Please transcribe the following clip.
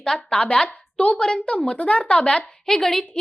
ताब्यात तोपर्यंत मतदार ताब्यात हे गणित.